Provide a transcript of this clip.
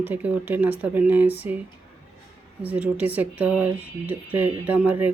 থেকে উঠে নাস্তা বানিয়েছি, যে রুটি সেকতে হয়, এটা আমার।